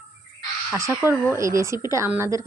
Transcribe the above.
আশা করব এই রেসিপিটা আপনাদের।